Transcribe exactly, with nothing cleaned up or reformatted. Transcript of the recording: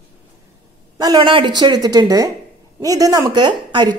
നല്ലോണം അടിച്ചെടുത്തിട്ടുണ്ട്. ഇനി ഇത് നമുക്ക് അരി